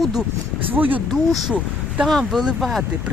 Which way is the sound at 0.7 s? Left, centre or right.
Right.